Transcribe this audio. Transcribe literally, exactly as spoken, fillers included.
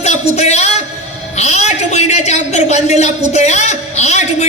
पुतळा आठ महिन्याच्या अगोदर बांधलेला पुतळा आठ महिने.